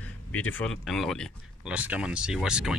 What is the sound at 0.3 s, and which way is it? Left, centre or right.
Speech, centre.